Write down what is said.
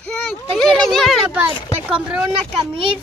Te quiero mucho, te compré una camisa.